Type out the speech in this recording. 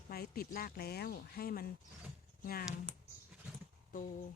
ไว้ติดรากแล้วให้มัน งาม โต